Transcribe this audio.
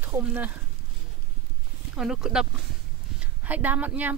ធំណាស់អានោះក្តាប់ហើយដាំអត់ញ៉ាំ។